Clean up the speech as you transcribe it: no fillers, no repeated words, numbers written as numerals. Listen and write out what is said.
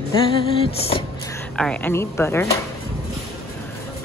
That. All right, I need butter.